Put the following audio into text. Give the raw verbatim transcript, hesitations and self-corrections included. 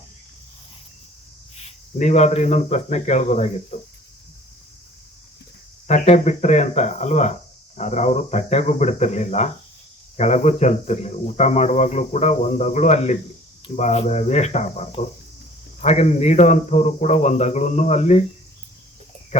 ನೀವಾದ್ರೆ ಇನ್ನೊಂದು ಪ್ರಶ್ನೆ ಕೇಳ್ಬೋದಾಗಿತ್ತು, ತಟ್ಟೆ ಬಿಟ್ಟರೆ ಅಂತ ಅಲ್ವಾ? ಆದ್ರೆ ಅವರು ತಟ್ಟೆಗೂ ಬಿಡ್ತಿರ್ಲಿಲ್ಲ, ಕೆಳಗೂ ಚೆಲ್ತಿರ್ಲಿಲ್ಲ. ಊಟ ಮಾಡುವಾಗಲೂ ಕೂಡ ಒಂದು ಅಗಳು ಅಲ್ಲಿ ವೇಸ್ಟ್ ಆಗಬಾರ್ದು. ಹಾಗೆ ನೀಡೋ ಅಂಥವ್ರು ಕೂಡ ಒಂದು ಅಗಳನ್ನು ಅಲ್ಲಿ.